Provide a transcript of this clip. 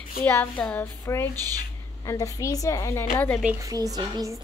We have the fridge and the freezer and another big freezer.